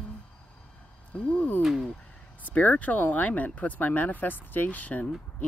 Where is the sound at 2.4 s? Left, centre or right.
Left.